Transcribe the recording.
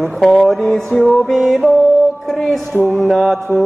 Cordis iubilo Christum natum.